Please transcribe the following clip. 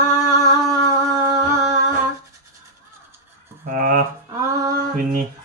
Winnie.